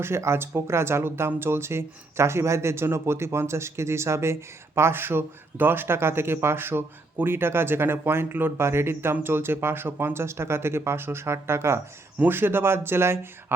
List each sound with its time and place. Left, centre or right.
0.0 s speech: right
12.2 s speech: right